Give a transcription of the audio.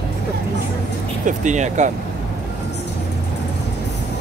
15, yeah, can.